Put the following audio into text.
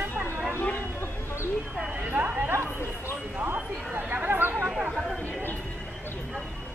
No, sí, ya me la voy a acabar para acá.